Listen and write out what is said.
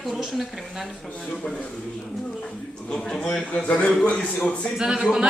Порушене кримінальне провадження. Все понятно, зрозуміло. Тобто ми За невиконання оцим За невиконання.